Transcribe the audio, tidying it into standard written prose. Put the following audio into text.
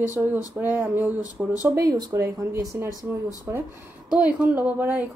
এছো use কৰে, আমিও use কৰোঁ, চবেই ইউজ কৰে এইখন, BSc নাৰ্ছিঙো ইউজ কৰে। তো এইখন ল'ব পাৰা। এইখন।